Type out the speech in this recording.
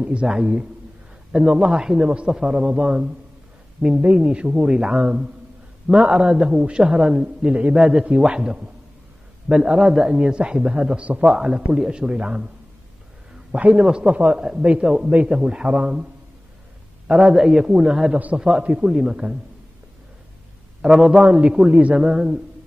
إذاعية أن الله حينما اصطفى رمضان من بين شهور العام ما أراده شهرا للعبادة وحده، بل أراد أن ينسحب هذا الصفاء على كل أشهر العام. وحينما اصطفى بيته الحرام أراد أن يكون هذا الصفاء في كل مكان. رمضان لكل زمان.